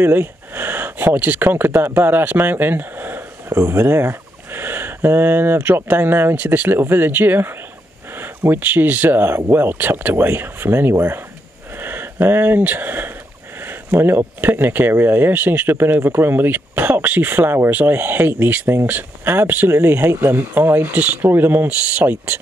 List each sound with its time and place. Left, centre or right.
0.0 s speech: right